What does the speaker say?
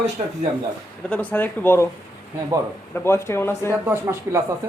Holstein Friesian জাত। এটা তো সাইজ একটু বড়। হ্যাঁ, বড়। এটা বয়সটা কেমন আছে? এটা 10 মাস প্লাস আছে।